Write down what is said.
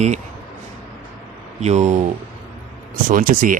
อยู่ 0.4